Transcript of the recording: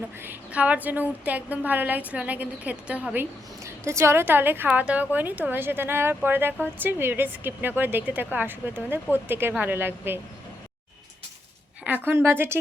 খাওয়ার জন্য উঠতে একদম ভালো লাগছিল না, কিন্তু খেতে তো হবেই। তো চলো তাহলে খাওয়া দাওয়া করে নিই, তোমাদের সাথে না আবার পরে দেখা হচ্ছে। ভিডিওটা স্কিপ না করে দেখতে থাকো, আশা করি তোমাদের প্রত্যেকের ভালো লাগবে। এখন বাজে ঠিক।